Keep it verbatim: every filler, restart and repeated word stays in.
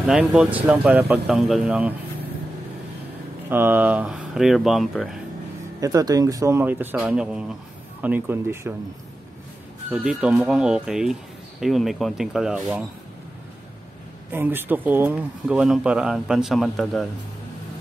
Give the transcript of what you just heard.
nine volts lang para pagtanggal ng uh, rear bumper. Ito, ito yung gusto kong makita sa kanya kung ano yung condition. So dito mukhang okay. Ayun, may konting kalawang. And gusto kong gawa ng paraan pansamantagal.